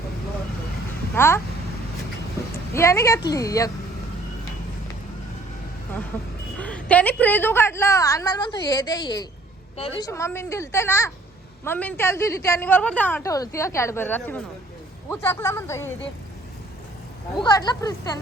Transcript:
हा, याने घेतली एक. त्याने फ्रीज उघडलं आणि मला म्हणतो, हे दे हे. त्या दिवशी मम्मीने दिलत ना, मम्मीने त्याला दिली, त्यांनी बरोबर ध्यानात ठेवलं, ती कॅडबरी राहते म्हणून. उचकला, म्हणतो हे दे. उघडलं फ्रीज त्याने.